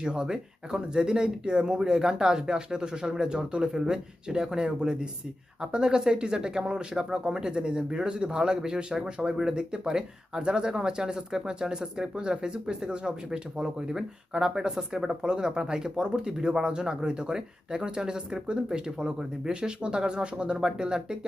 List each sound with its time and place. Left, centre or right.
0.0 s speech: centre